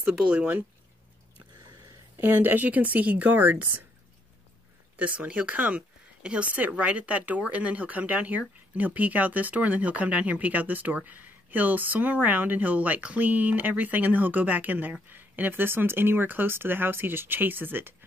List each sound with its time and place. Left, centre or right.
0.0 s speech: centre
2.1 s speech: right
4.9 s speech: centre